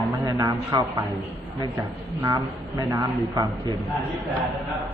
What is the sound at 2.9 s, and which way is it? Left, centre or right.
Speech, centre.